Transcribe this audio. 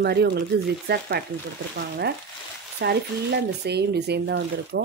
மாதிரி உங்களுக்கு zigzag pattern கொடுத்துருப்பாங்க. சாரி ஃபுல்லாக அந்த சேம் டிசைன் தான் வந்திருக்கும்.